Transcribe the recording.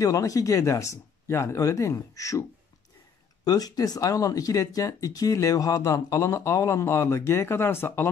Olan 2G dersin. Yani öyle değil mi? Şu öz kütlesi aynı olan iki iletken iki levhadan alanı A olanın ağırlığı G kadarsa alanı